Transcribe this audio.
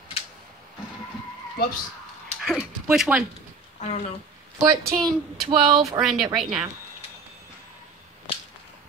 Whoops. Which one? I don't know. 14, 12, or end it right now.